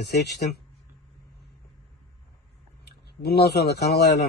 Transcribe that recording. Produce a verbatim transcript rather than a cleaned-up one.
Seçtim. Bundan sonra kanal ayarlarını